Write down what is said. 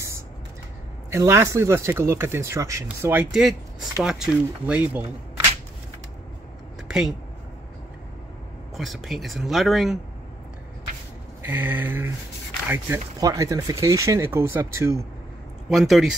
And lastly, let's take a look at the instructions. So I did start to label the paint. Of course, the paint is in lettering. And part identification, it goes up to 136.